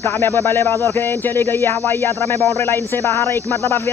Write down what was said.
कामयाब बल्लेबाज और गेंद चली गई है हवाई यात्रा में बाउंड्री लाइन से बाहर। एक मरतबा।